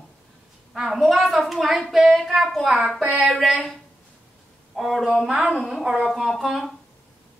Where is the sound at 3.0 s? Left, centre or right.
Right.